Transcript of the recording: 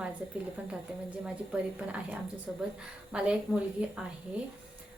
माझं पिल्लू पण राहते, म्हणजे माझी परी पण आहे आमच्यासोबत. मला एक मुलगी आहे.